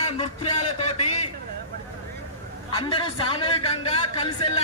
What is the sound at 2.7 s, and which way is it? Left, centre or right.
Speech, left.